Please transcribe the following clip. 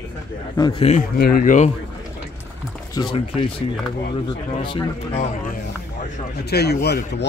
Okay, there you go. Just in case you have a river crossing. Oh, yeah. I tell you what, if the